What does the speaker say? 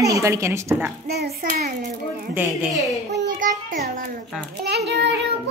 കളിക്കാൻ ഇഷ്ടല്ല. ദേ ദേ. കുഞ്ഞു കട്ടകളാണ്.